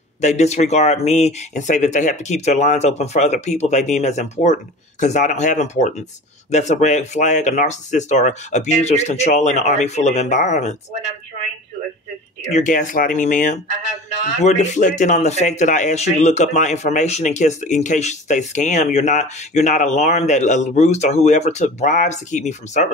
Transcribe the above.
They disregard me and say that they have to keep their lines open for other people they deem as important because I don't have importance. That's a red flag, a narcissist or abuser's controlling an army full of environments. When I'm trying to assist you. You're gaslighting me, ma'am. I have not. We're deflecting on the fact that I asked you to look up my information in case they scam. You're not alarmed that Ruth or whoever took bribes to keep me from service.